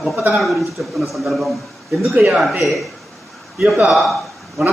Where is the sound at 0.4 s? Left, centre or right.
Centre.